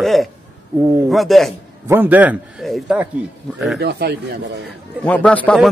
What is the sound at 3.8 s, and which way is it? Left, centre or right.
Speech, right.